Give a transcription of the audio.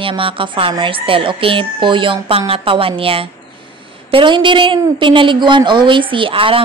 Niya, mga ka-farmers, dahil okay po yung pangatawan niya. Pero hindi rin pinaliguan always si Ara.